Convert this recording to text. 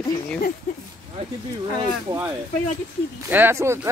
I could be really quiet. But like a TV. Yeah, that's what.